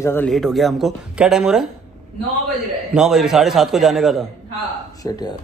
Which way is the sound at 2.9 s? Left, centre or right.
Centre.